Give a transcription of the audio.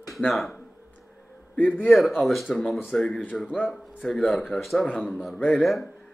Naam. Bir diğer alıştırmamız sevgili çocuklar, sevgili arkadaşlar, hanımlar, beyler.